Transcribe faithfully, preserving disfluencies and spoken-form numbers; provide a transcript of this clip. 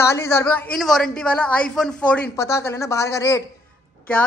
चालीस हजार रुपये इन वारंटी वाला आईफोन फोर्टीन, पता कर लेना बाहर का रेट क्या।